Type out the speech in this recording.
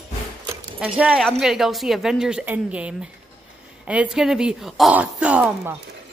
And today I'm gonna go see Avengers Endgame. And it's gonna be awesome!